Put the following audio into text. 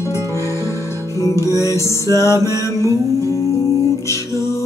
Bésame mucho.